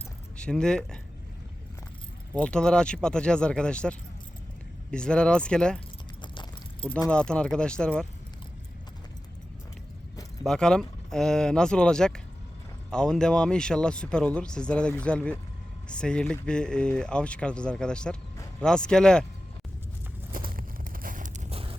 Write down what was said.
Şimdi oltaları açıp atacağız arkadaşlar. Bizlere rastgele. Buradan da atan arkadaşlar var. Bakalım nasıl olacak. Avın devamı inşallah süper olur. Sizlere de güzel bir seyirlik bir av çıkartırız arkadaşlar. Rastgele.